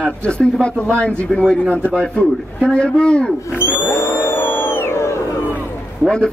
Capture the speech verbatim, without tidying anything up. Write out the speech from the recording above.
Just think about the lines you've been waiting on to buy food. Can I get a boo? Wonderful.